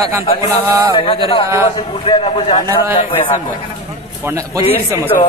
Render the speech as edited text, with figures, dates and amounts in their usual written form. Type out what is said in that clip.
ᱠᱟᱱ ᱛᱟᱵᱚᱱᱟ ᱦᱟᱸᱜ ᱦᱩᱭ ᱫᱟᱲᱮᱭᱟᱜᱼᱟ 15 ᱰᱤᱥᱮᱢᱵᱚᱨ, 25 ᱰᱤᱥᱮᱢᱵᱚᱨ, ᱥᱚᱨᱤ᱾